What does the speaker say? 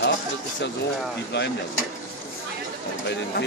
Das ist ja so, die bleiben ja so. Bei den